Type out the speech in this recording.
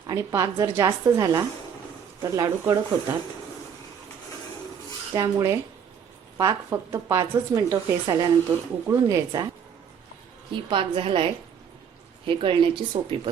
आणि पाक जर जास्त झाला तर लाडू कडक होतात, त्यामुळे पाक फक्त 5च मिनटं फेस आल्यानंतर उकळून घ्यायचा. ही पाक झालाय हे कळण्याची सोपी पद्धत.